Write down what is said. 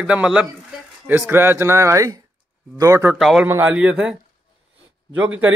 एकदम मतलब स्क्रैच ना है भाई। दो ठो टॉवल मंगा लिए थे जो कि करीब।